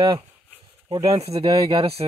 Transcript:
Yeah, we're done for the day. Got us